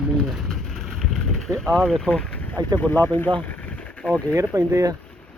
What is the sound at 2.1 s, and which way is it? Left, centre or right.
Boat, left.